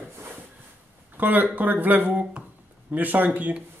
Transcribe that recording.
Korek wlewu, mieszanki.